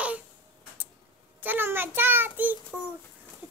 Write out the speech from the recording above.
चलो मैं जाती हूँ।